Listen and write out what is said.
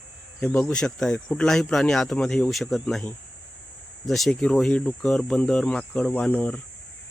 हे बघू शकताय, कुठलाही प्राणी आतमध्ये येऊ शकत नाही, जसे की रोही, डुक्कर, बंदर, माकड, वानर.